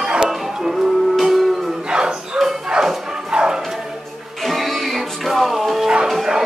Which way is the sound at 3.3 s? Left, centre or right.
Right.